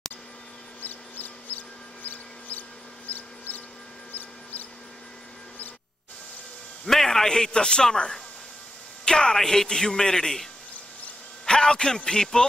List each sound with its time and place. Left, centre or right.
0.8 s a sound: left
3.1 s mouse: left
6.9 s a man's voice: centre